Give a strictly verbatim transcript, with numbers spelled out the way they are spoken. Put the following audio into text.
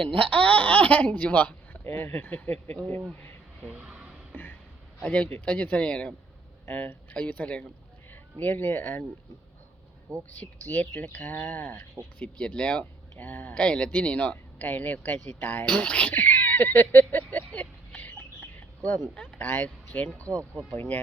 อ้าสิบ่ เออ โอ้อายุอายุเท่าไหร่ครับ เออ อายุเท่าไหร่ครับ เดี๋ยวนี้อันหกสิบเจ็ดแล้วค่ะ หกสิบเจ็ดแล้ว จ้า ใกล้แล้วที่นี่เนาะ ใกล้แล้วใกล้สิตายแล้ว ความตายแขนคอคนปัญญา